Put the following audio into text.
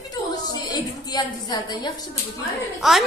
Bir də onu şey editləyən, düzəldən yaxşıdır bu. Ay.